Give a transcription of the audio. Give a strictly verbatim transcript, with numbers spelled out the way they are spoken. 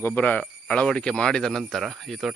ಗೊಬ್ಬರ ಅಳವಡಿಕೆ ಮಾಡಿದ ನಂತರ ಈ ತೋಟ.